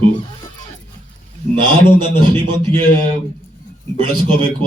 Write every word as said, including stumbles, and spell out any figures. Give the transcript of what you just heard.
ನಾನು ನನ್ನ ಶ್ರೀಮಂತಿಗೆ ಬೆಳೆಸ್ಕೋಬೇಕು.